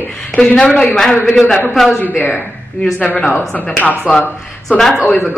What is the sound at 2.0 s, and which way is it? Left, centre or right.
Speech, left.